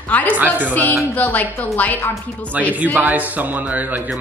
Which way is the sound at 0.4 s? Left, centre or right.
Right.